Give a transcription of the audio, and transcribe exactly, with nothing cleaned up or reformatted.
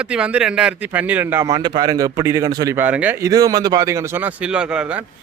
வந்து ரெண்டாயிரத்தி பன்னிரெண்டாம் ஆண்டு. பாருங்க எப்படி இருக்குன்னு சொல்லி பாருங்க. இதுவும் வந்து பார்த்தீங்கன்னு சொன்னால் சில்வர் கலர் தான்.